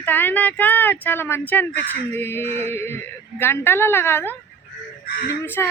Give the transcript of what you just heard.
తాగినాక చాలా మంచిగా అనిపించింది. గంటలలో కాదు, నిమిషాలు.